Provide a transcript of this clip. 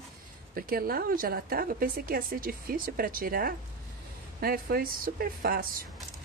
Porque lá onde ela tava, eu pensei que ia ser difícil para tirar, mas foi super fácil.